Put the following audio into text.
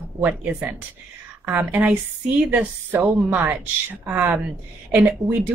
what isn't. And I see this so much, and we do